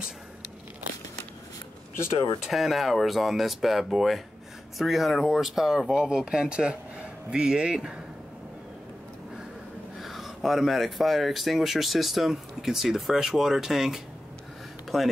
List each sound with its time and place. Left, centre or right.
2.4 s speech: centre
9.9 s speech: centre